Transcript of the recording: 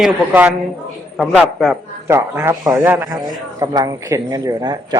อุปกรณ์สำหรับแบบเจาะนะครับ ขออนุญาตนะครับกำลังเข็นกันอยู่นะเจาะ